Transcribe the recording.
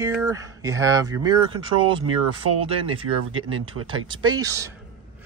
Here you have your mirror controls, mirror fold in if you're ever getting into a tight space.